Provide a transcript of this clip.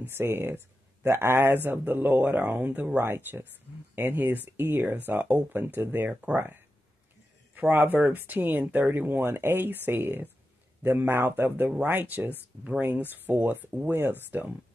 Says, the eyes of the Lord are on the righteous, and his ears are open to their cry. Proverbs 10:31a says, the mouth of the righteous brings forth wisdom.